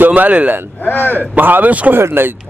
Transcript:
Somaliland maxaabiis ku xidhnayd.